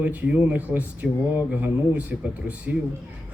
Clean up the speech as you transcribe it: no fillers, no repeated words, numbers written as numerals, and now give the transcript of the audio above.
Юних ластівок, Ганусі, Петрусів.